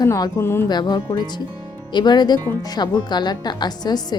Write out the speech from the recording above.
এখানে অল্প নুন ব্যবহার করেছি। এবারে দেখুন সাবুর কালারটা আস্তে আস্তে।